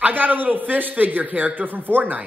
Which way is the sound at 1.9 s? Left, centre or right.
Right.